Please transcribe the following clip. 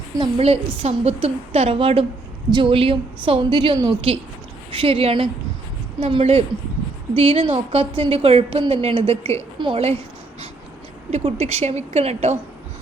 നമ്മൾ സമ്പത്തും തറവാടും ജോലിയും സൗന്ദര്യവും നോക്കി. ശരിയാണ്, നമ്മൾ ദീന് നോക്കാത്തതിന്റെ കുഴപ്പം തന്നെയാണ് ഇതൊക്കെ. മോളെ, എന്റെ കുട്ടി ക്ഷമിക്കണം കേട്ടോ.